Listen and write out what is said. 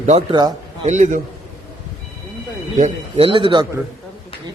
ಡಾಕ್ಟ್ರಾ? ಎಲ್ಲಿದು? ಎಲ್ಲಿದು ಡಾಕ್ಟ್ರು?